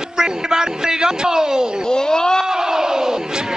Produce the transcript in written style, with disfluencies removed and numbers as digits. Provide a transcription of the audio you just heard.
Everybody go! Whoa!